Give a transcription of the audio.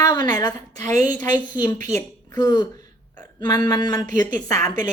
วันไหนเราใช้ครีมผิดคือ มันผิวติดสารไป